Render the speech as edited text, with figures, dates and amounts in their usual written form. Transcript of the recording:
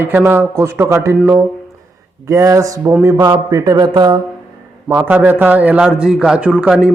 পায়খানা, কোষ্ঠকাঠিন্য, গ্যাস, বমি ভাব, পেটে ব্যথা, মাথা ব্যথা, অ্যালার্জি, গা চুলকানি।